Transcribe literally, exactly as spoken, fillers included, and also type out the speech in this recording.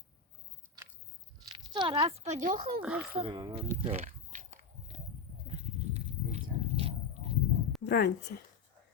Что, раз понюхал, Блин, она улетела. Вранці.